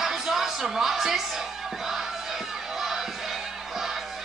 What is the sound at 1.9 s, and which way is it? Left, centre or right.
Crowd, centre.